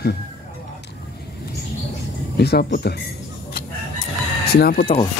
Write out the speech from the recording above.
May sapot ah. Sinapot ako.